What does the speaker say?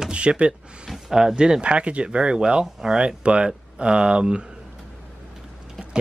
Ship it. Didn't package it very well, all right, but yeah.